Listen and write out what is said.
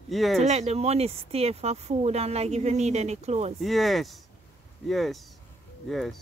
Yes. To let the money stay for food and like if you need any clothes. Yes. Yes. Yes.